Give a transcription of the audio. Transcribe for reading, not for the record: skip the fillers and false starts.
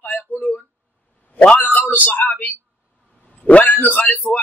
يقولون وهذا قول الصحابي ولم يخالفه.